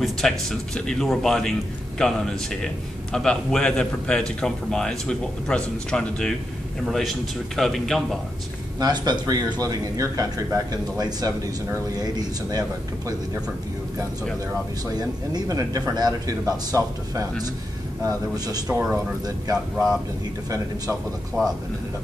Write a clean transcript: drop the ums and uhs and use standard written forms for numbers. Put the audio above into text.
With Texans, particularly law-abiding gun owners here, about where they're prepared to compromise with what the president's trying to do in relation to curbing gun violence. Now, I spent 3 years living in your country back in the late 70s and early 80s, and they have a completely different view of guns over there, obviously, and even a different attitude about self-defense. There was a store owner that got robbed, and he defended himself with a club and ended up